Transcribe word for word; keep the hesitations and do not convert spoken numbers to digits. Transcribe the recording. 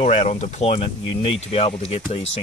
You're out on deployment, you need to be able to get these things.